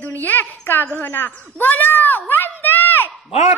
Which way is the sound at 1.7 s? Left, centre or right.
Left.